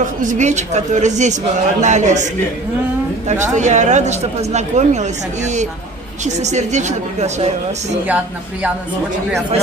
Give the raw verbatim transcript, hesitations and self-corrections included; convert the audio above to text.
Узбечек, которая здесь была, на Аляске. Так что я рада, что познакомилась, и чистосердечно приглашаю вас. Приятно, приятно, очень приятно.